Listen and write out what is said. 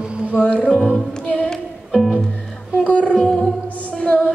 Вороне грустно.